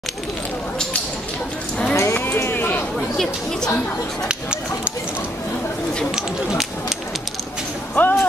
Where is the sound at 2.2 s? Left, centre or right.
Left.